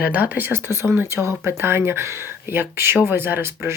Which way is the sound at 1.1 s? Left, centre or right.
Right.